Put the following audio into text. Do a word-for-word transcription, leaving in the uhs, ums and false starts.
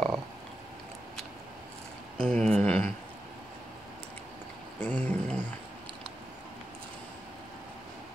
Mm. Mm.